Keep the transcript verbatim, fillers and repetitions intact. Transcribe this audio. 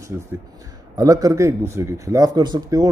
से अलग करके एक दूसरे के खिलाफ कर सकते हो।